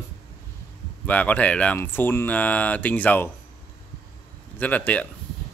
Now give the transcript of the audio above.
Và có thể làm phun tinh dầu, rất là tiện.